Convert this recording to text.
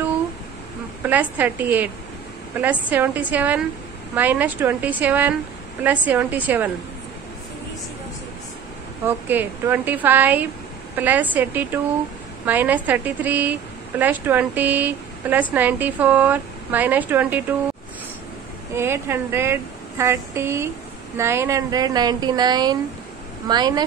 2 plus 38 plus 77 minus 27 plus 77. 306. Okay, 25 plus 82 minus 33 plus 20 plus 94 minus 22. 830 999 minus.